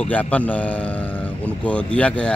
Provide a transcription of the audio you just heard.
ज्ञापन उनको दिया गया।